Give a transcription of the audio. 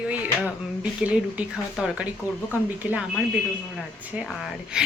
ওই বিকেলে রুটি খাওয়ার তরকারি করবো, কারণ বিকেলে আমার বেরোনোর আছে। আর